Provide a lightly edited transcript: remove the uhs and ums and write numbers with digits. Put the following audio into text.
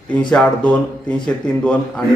308(2), 303(2) आणि